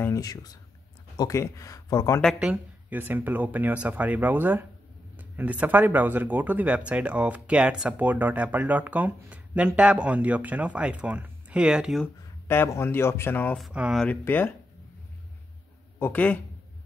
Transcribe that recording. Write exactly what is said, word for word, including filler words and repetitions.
Issues. Okay, for contacting, you simple open your Safari browser. In the Safari browser, go to the website of get support dot apple dot com, then tap on the option of iPhone. Here you tap on the option of uh, repair. Okay.